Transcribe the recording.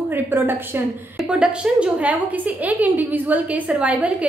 Reproduction. Reproduction जो है वो किसी एक इंडिविजुअल के सर्वाइवल के